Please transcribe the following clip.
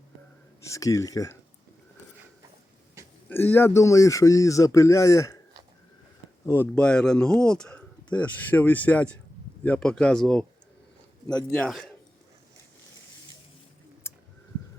Скільки. Я думаю, що її запиляє. От Байрон Голд теж ще висять. Я показував на днях.